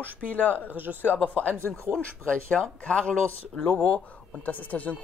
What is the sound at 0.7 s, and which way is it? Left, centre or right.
Speech, right.